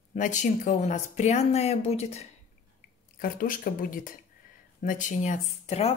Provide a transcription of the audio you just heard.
Начинка у нас пряная будет. Картошка будет начиняться.